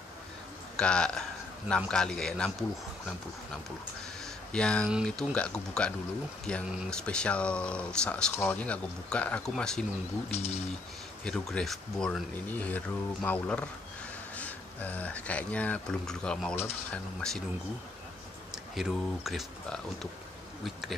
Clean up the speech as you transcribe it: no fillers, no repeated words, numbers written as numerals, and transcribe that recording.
Buka 6 kali kayak 60, 60, 60. Yang itu nggak gue buka dulu, yang spesial scrollnya nggak gue buka, aku masih nunggu di Hero Graveborn ini, Hero Mauler. Kayaknya belum dulu kalau Mauler, saya masih nunggu Hero Grave untuk Weak.